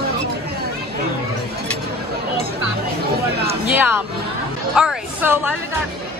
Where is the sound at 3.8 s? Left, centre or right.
Centre.